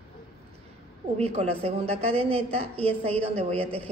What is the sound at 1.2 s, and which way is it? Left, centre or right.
A woman's voice, right.